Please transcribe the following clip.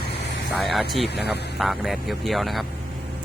สายอาชีพนะครับ ตากแดดเพียวๆนะครับ